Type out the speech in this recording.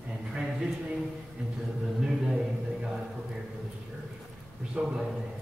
And transitioning into the new day that God has prepared for this church. We're so glad to have